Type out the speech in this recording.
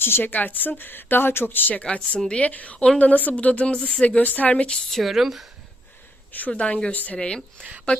Çiçek açsın, daha çok çiçek açsın diye. Onu da nasıl budadığımızı size göstermek istiyorum. Şuradan göstereyim. Bakın.